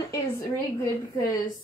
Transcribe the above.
Is really good because